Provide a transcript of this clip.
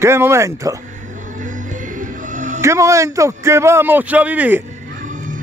¡Qué momento! ¡Qué momento que vamos a vivir!